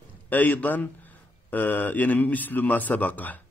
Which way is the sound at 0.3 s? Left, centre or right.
Left.